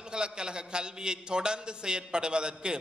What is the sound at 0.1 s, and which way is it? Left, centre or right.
A man's voice, right.